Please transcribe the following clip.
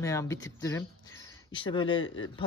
Bir tiptirim. İşte böyle.